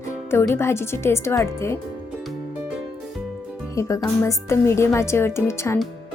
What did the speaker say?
तेवढी भाजीची टेस्ट वाढते. हे बघा, मस्त मीडियम आचेवरती मी छान.